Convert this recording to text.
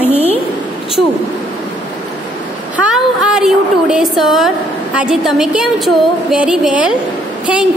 અહીં છું. How are you today, sir? આજે તમે કેમ છો? Very well, thank.